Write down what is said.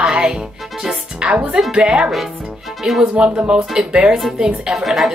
I was embarrassed. It was one of the most embarrassing things ever, and I